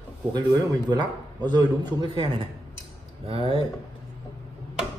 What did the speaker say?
Của cái lưới mà mình vừa lắp nó rơi đúng xuống cái khe này này. Đấy.